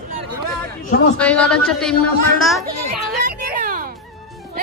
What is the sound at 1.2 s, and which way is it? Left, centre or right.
Speech, centre.